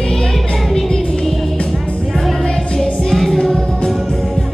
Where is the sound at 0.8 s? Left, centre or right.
Centre.